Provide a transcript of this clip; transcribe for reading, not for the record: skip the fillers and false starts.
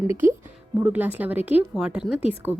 2కి 3 గ్లాసుల వరకు వాటర్ను తీసుకోవాలి.